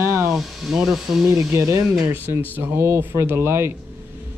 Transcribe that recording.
Now, in order for me to get in there, since the hole for the light